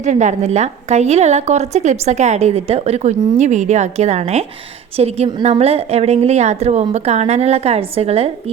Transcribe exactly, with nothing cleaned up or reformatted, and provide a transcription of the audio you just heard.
ണ്ടായിരുന്നില്ല. കയ്യിലുള്ള കുറച്ച് ക്ലിപ്സൊക്കെ ആഡ് ചെയ്തിട്ട് ഒരു കുഞ്ഞു വീഡിയോ ആക്കിയതാണേ. ശരിക്കും നമ്മൾ എവിടെയെങ്കിലും യാത്ര പോകുമ്പോൾ കാണാനുള്ള കാഴ്ചകൾ.